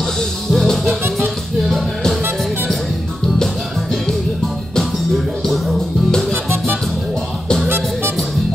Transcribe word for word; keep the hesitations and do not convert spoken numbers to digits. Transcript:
I just.